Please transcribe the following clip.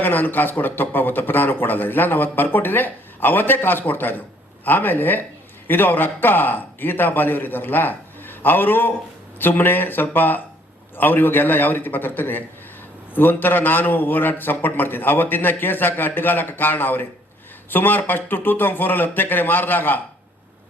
ನಾನು ಕಾಸು ಕೊಡೋಕೆ ತಪ್ಪಾಗುತ್ತಪ್ಪ, ನಾನು ಕೊಡಲ್ಲ. ಇಲ್ಲ, ನಾವು ಅವತ್ತು ಬರ್ಕೊಟ್ಟಿದ್ರೆ ಅವತ್ತೇ ಕಾಸು ಕೊಡ್ತಾಯಿದ್ರು. ಆಮೇಲೆ ಇದು ಅವ್ರ ಅಕ್ಕ ಗೀತಾ ಬಾಲಿಯವರು ಇದ್ದಾರಲ್ಲ, ಅವರು ಸುಮ್ಮನೆ ಸ್ವಲ್ಪ ಅವ್ರು ಇವಾಗೆಲ್ಲ ಯಾವ ರೀತಿ ಮಾತಾಡ್ತಾರೆ ಒಂಥರ, ನಾನು ಹೋರಾಟ ಸಪೋರ್ಟ್ ಮಾಡ್ತೀನಿ. ಅವತ್ತಿನ ಕೇಸ್ ಹಾಕ ಅಡ್ಡಗಾಲಕ್ಕೆ ಕಾರಣ ಅವರೇ. ಸುಮಾರು ಫಸ್ಟು 2004ರಲ್ಲಿ 10 ಎಕರೆ ಮಾರಿದಾಗ.